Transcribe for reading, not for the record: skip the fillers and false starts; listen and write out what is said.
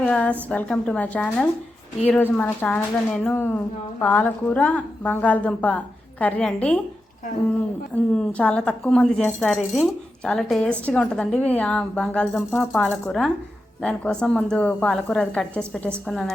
Welcome to my channel. ఈరోజు మన ఛానల్లో నేను పాలకూర బంగాళదుంప కర్రీ అండి. చాలా తక్కువ మంది చేస్తారు ఇది. చాలా టేస్ట్గా ఉంటుందండి బంగాళదుంప పాలకూర. దానికోసం ముందు పాలకూర అది కట్ చేసి పెట్టేసుకున్నాను.